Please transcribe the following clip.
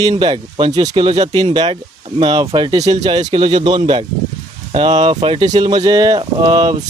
3 bag, 25 किलोच्या 3 bag, फर्टिसिल 40 किलोचे 2 bag. फर्टिसिल म्हणजे.